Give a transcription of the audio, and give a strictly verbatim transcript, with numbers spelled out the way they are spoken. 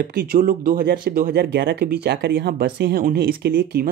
जबकि जो लोग दो हज़ार से दो हज़ार ग्यारह के बीच आकर यहाँ बसे हैं उन्हें इसके लिए कीमत।